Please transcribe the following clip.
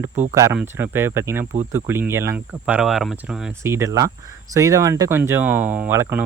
பூக்க ஆரம்பிச்சிடும். இப்போ பார்த்திங்கன்னா பூத்து குலுங்கி எல்லாம் பரவ ஆரம்பிச்சிடும் சீடெல்லாம். ஸோ இதை வந்துட்டு கொஞ்சம் வளர்க்கணும்.